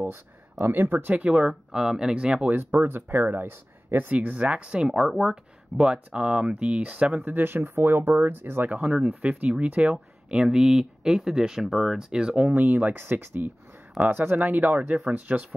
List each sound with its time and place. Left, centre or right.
0.7 s speech: right
0.9 s speech: right
1.5 s speech: centre
2.5 s speech: right
4.1 s speech: right
4.8 s speech: centre
5.3 s speech: centre
7.2 s speech: right
8.6 s speech: right
12.5 s speech: right
12.9 s speech: right
14.3 s speech: right